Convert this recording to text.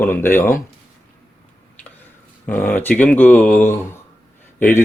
보는데요. 지금 그